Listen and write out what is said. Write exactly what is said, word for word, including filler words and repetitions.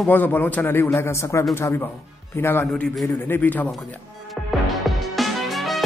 ဘောစုံဘောလုံး channel လေးကို like and subscribe လုပ်ထားပေးပါဦး။ဘေးနားက notification လေးကိုလည်းနှိပ်ပေးထားပါဦးခင်ဗျ။